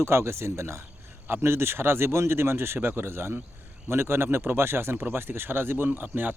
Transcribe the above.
কাউকে চিনবে না। আপনি যদি সারা জীবন যদি মানুষের সেবা করে যান, মনে করেন আপনি প্রবাসে আছেন, প্রবাস থেকে সারা জীবন আপনি।